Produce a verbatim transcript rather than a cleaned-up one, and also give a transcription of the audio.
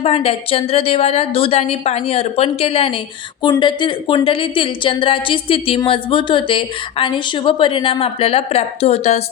भांड्यात चंद्रदेवाला दूध आणि पाणी अर्पण केल्याने कुंडतील कुंडलीतील चंद्राची स्थिती मजबूत होते आणि शुभ परिणाम आपल्याला प्राप्त होत असतो.